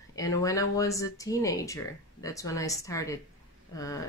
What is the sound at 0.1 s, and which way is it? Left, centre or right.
Speech, centre.